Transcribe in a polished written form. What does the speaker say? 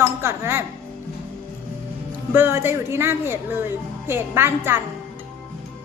องก่อนก็ได้ เบอร์จะอยู่ที่หน้าเพจเลย เพจบ้านจันทร์